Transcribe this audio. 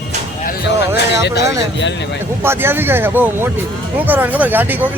તો હવે આપણે છે ને એક ઉપાધિ આવી ગઈ છે બહુ મોટી. શું કરવાનું ખબર? ગાડી કોકની.